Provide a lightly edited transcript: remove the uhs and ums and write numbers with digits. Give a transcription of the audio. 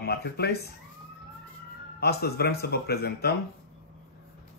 Marketplace. Astăzi vrem să vă prezentăm